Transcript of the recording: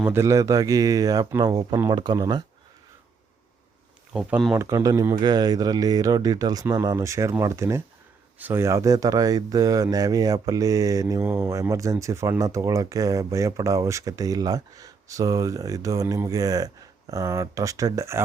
ಮೊದಲನೇದಾಗಿ ಆ್ಯಪ್ನ open ಮಾಡ್ಕೊಳೋಣ. Open ಮಾಡ್ಕೊಂಡು ನಿಮಗೆ ಇದರಲ್ಲಿ ಇರೋ ಡೀಟೇಲ್ಸ್ನ ನಾನು ಶೇರ್ ಮಾಡ್ತೀನಿ. ಸೊ ಯಾವುದೇ ಥರ ಇದ್ದ ನ್ಯಾವಿ ಆ್ಯಪಲ್ಲಿ ನೀವು ಎಮರ್ಜೆನ್ಸಿ ಫಂಡನ್ನ ತೊಗೊಳಕ್ಕೆ ಭಯಪಡೋ ಅವಶ್ಯಕತೆ ಇಲ್ಲ. ಸೊ ಇದು ನಿಮಗೆ ಟ್ರಸ್ಟೆಡ್ ಆ್ಯಪ್.